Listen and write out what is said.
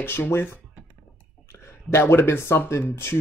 With, that would have been something to